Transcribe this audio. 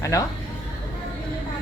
Ano?